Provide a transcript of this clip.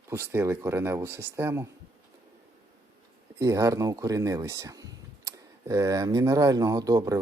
Пустили кореневу систему і гарно укорінилися. Мінерального добрива.